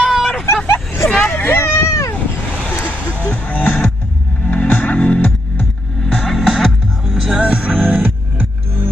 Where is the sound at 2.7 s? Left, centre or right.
Left.